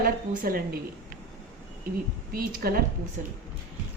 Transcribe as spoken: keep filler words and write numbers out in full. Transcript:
Colour పూసలండి ఇవి. ఇవి peach colour పూసలు.